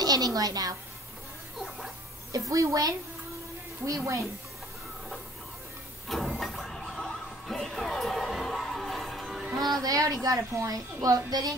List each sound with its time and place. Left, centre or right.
0.0 s a sound: right
2.3 s a woman's voice: right
4.0 s a woman's voice: right
6.0 s music: centre
9.8 s a woman's voice: right